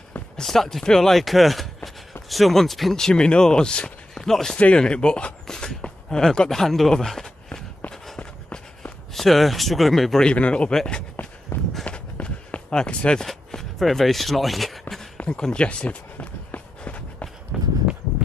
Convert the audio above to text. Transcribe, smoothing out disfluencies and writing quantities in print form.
I start to feel like someone's pinching my nose. Not stealing it, but I've got the hand over. So struggling with breathing a little bit. Like I said, very, very snotty and congestive.